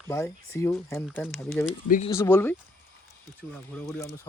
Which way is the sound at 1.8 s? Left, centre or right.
Left.